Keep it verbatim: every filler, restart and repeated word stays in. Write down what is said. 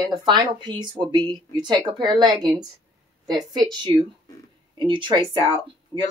And the final piece will be you take a pair of leggings that fits you and you trace out your